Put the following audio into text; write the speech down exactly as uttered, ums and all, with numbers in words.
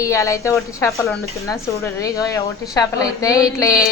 ఇవాళ అయితే ఒట్టి చేపలు వండుతున్నా చూడుర్రి. ఇగో ఒట్టి చేపలు అయితే ఇట్లా.